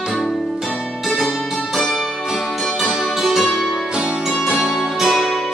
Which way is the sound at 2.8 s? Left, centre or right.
Centre.